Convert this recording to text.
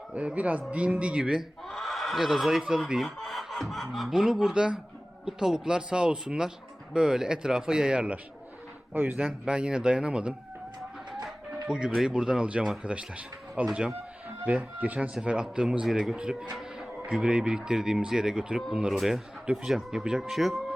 Biraz dindi gibi ya da zayıfladı diyeyim. Bunu burada bu tavuklar sağ olsunlar böyle etrafa yayarlar. O yüzden ben yine dayanamadım. Bu gübreyi buradan alacağım arkadaşlar. Alacağım ve geçen sefer attığımız yere götürüp, gübreyi biriktirdiğimiz yere götürüp bunları oraya dökeceğim. Yapacak bir şey yok.